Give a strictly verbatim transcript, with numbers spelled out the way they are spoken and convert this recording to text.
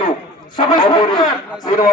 Sub inspector. Srinivas.